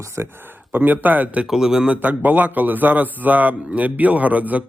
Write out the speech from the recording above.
Все. Пам'ятаєте, коли ви не так балакали, зараз за Білгород, за